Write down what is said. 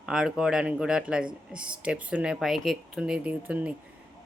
ఆడుకోవడానికి కూడా అట్లా స్టెప్స్ ఉన్నాయి. పైకి ఎక్కుతుంది, దిగుతుంది.